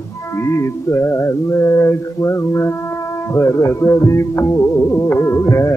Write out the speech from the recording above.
Sita Lakshmana Bharata.